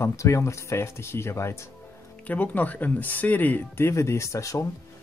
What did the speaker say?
Van 250 gigabyte. Ik heb ook nog een CD-DVD-station.